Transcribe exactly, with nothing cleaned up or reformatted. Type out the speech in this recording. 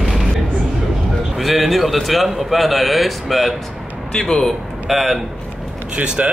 We zijn nu op de tram op weg naar huis met Thibaut en Justin.